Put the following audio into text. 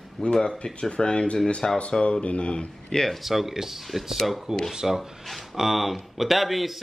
We love picture frames in this household, and yeah, so it's so cool. So with that being said,